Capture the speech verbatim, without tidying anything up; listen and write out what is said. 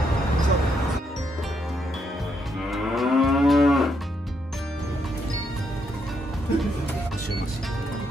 週マシ。